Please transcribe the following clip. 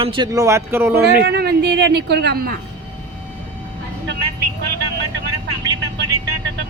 નામ છે? લો, વાત કરો, લો એમની. ખોડિયારના મંદિરે નિકોલ ગામમાં. તો મેમ, નિકોલ ગામમાં તમારા ફેમિલી મેમ્બર રહેતા હતા તો?